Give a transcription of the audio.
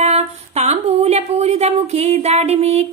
താംബൂലപൂരിതമുഖേ ദാഡിമേ.